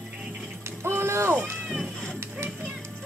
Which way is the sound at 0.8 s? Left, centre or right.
Right.